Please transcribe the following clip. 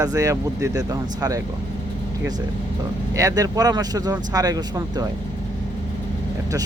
যে বুদ্ধি দেয় তখন ছাড়ে গো, ঠিক আছে। তো এদের পরামর্শ যখন ছাড়ে গো শুনতে হয় একটা।